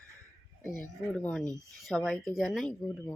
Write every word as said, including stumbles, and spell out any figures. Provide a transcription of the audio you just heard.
Good morning সবাইকে জানাই, good morning.